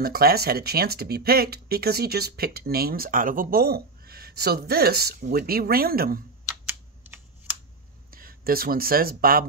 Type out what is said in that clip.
The class had a chance to be picked because he just picked names out of a bowl. So this would be random. This one says Bob.